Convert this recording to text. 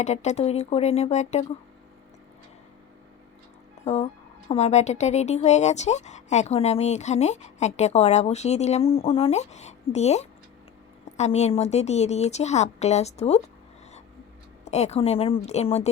ব্যাটারটা তৈরি করে নেব একটা। তো আমার ব্যাটারটা রেডি হয়ে গেছে। এখন আমি এখানে একটা কড়া বসিয়ে দিলাম উনুনে, দিয়ে আমি এর মধ্যে দিয়ে দিয়েছি হাফ গ্লাস দুধ। এখন এর মধ্যে।